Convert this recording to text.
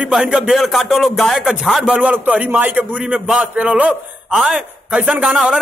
बहन का बेल काटो लोग, गाय का झाट भलुआ लोग, तो हरी माई के बुरी में बांस पेलो लोग। आए कैसन गाना हो रहा।